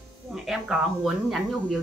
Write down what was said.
Em có muốn nhắn nhủ điều